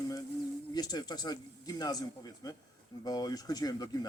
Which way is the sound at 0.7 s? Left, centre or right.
Centre.